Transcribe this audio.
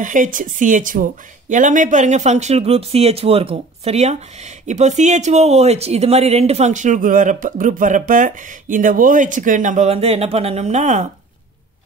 HCHO எல்லாமே பாருங்கள், functional group CHO இருக்கும், சரியா? இப்போ CHO OH இது மாதிரி ரெண்டு ஃபங்க்ஷனல் குரூப் வரப்ப இந்த OHக்கு நம்ம வந்து என்ன பண்ணணும்னா